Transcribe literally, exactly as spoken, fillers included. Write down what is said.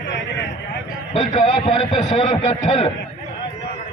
भाई काला पानीपत सौरभ कैथल।